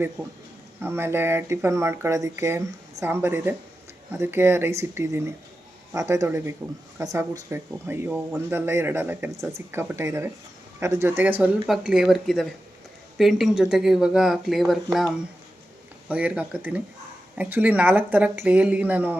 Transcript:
ಬೇಕು. ಆಮೇಲೆ ಟಿಫನ್ ಮಾಡ್ಕೊಳ್ಳೋದಕ್ಕೆ ಸಾಂಬಾರಿದೆ, ಅದಕ್ಕೆ ರೈಸ್ ಇಟ್ಟಿದ್ದೀನಿ. ಪಾತ್ರೆ ತೊಳಿಬೇಕು, ಕಸ ಗುಡಿಸ್ಬೇಕು. ಅಯ್ಯೋ, ಒಂದಲ್ಲ ಎರಡಲ್ಲ ಕೆಲಸ ಸಿಕ್ಕಾಪಟ್ಟೆ ಇದ್ದಾವೆ. ಅದ್ರ ಜೊತೆಗೆ ಸ್ವಲ್ಪ ಕ್ಲೇ ವರ್ಕ್ ಇದ್ದಾವೆ. ಪೇಂಟಿಂಗ್ ಜೊತೆಗೆ ಇವಾಗ ಕ್ಲೇ ವರ್ಕ್ನ ವೈರ್ಗೆ ಹಾಕೋತೀನಿ. ಆ್ಯಕ್ಚುಲಿ 4 ಥರ ಕ್ಲೇಲಿ ನಾನು.